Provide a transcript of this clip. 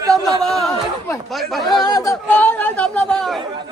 দামলা ভাই। ভাই, ভাই। দামলা ভাই।